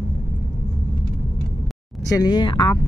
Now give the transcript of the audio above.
चलिए आप।